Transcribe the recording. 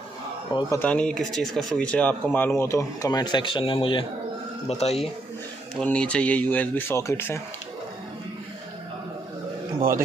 और पता नहीं किस चीज़ का स्विच है, आपको मालूम हो तो कमेंट सेक्शन में मुझे बताइए। और नीचे ये USB sockets हैं। बहुत।